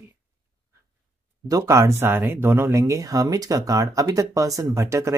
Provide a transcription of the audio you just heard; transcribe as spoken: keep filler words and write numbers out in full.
दो कार्ड्स आ रहे हैं, दोनों लेंगे। हर्मिट का कार्ड, अभी तक पर्सन भटक रहे।